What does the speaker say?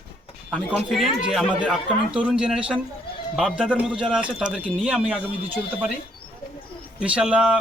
আমি কনফিডেন্ট যে আমাদের আপকামিং তরুণ জেনারেশন, বাপদাদার মতো যারা আছে তাদেরকে নিয়ে আমি আগামী দিন চলতে পারি ইনশাল্লাহ।